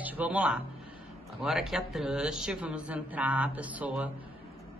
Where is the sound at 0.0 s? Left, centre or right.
Centre.